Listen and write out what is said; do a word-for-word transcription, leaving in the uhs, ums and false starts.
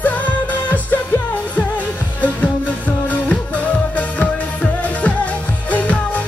Chcemy jeszcze więcej. Krok do przodu, pokaż swoje serce. Hej, mało.